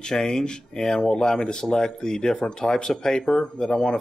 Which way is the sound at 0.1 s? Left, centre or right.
Centre.